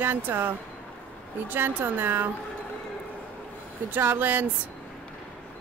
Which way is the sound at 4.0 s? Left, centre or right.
Right.